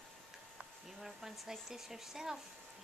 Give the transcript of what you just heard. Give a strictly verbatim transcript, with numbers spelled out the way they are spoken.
You were once like this yourself.